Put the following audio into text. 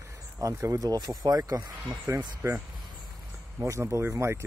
Анка выдала фуфайку, но в принципе можно было и в майке.